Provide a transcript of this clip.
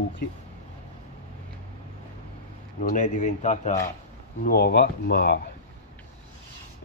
Buchi. Non è diventata nuova, ma.